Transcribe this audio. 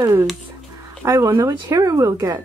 I wonder which hero we'll get.